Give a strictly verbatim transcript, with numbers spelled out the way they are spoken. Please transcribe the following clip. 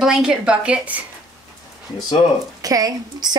Blanket bucket. Yes, sir. Okay, so.